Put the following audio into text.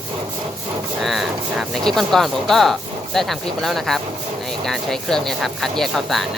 นะครับในคลิปก่อนๆผมก็ได้ทำคลิปมาแล้วนะครับ ในการใช้เครื่องนี้ครับคัดแยกข้าวสารนะ